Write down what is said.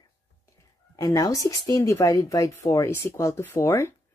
And now 16 divided by 4 is equal to 4.